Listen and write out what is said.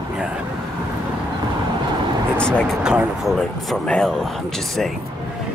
Yeah. It's like a carnival from hell, I'm just saying.